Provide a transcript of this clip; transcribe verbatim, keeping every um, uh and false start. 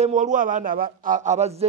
Waliwo abaana abazze.